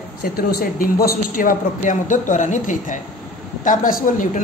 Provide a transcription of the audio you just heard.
ସେଥିରୁ ସେ ଡିମ୍ବ ସୃଷ୍ଟି ହେବା ପ୍ରକ୍ରିୟା ମଧ୍ୟ ତ୍ୱରାନ୍ୱିତ ହେଇଥାଏ। ତାପରେ ଆସିବ ନ୍ୟୁଟନ୍।